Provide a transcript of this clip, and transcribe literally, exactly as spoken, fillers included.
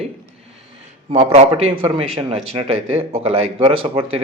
మా property information నచ్చినట్టయితే ఒక లైక్ ద్వారా సపోర్ట్.